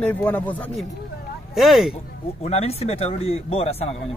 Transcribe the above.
Hivyo wanavyodhamini. Hey. Unaamini Simba itarudi bora sana kwenye